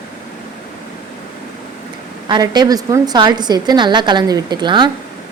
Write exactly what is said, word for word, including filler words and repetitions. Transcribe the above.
அரை table spoon salt சேர்த்து நல்லா கலந்து விட்டுக்கலாம்.